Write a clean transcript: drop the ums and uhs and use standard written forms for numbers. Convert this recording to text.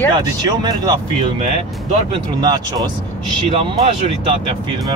Da, deci eu merg la filme doar pentru nachos și la majoritatea filmelor.